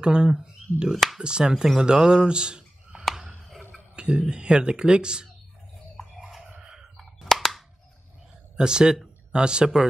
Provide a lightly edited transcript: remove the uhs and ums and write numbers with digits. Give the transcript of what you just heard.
Do the same thing with the others. Hear the clicks. That's it. Now it's separate.